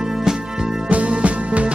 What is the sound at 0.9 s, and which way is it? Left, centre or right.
Music, right.